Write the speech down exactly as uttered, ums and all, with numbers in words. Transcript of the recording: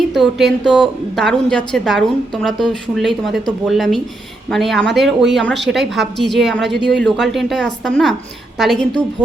তো ট্রেন তো দারুণ যাচ্ছে, দারুণ। তোমরা তো শুনলেই, তোমাদের তো বললামই। মানে আমাদের ওই আমরা সেটাই ভাবছি যে আমরা যদি ওই লোকাল ট্রেনটায় আসতাম না, তাহলে কিন্তু।